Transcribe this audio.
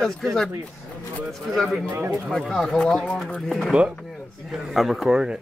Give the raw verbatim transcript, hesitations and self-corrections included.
That's because I. That's because I've been holding my cock a lot longer than he What? I'm recording it.